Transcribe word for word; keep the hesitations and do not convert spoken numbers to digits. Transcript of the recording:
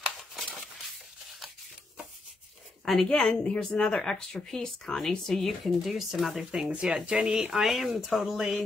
And again, here's another extra piece, Connie, so you can do some other things. Yeah, Jenny, I am totally